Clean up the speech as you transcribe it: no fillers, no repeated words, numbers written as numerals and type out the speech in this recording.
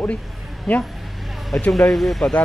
Đi nhá. Ở trong đây.